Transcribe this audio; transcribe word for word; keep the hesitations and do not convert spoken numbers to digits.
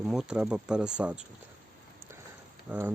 Тому треба пересаджувати.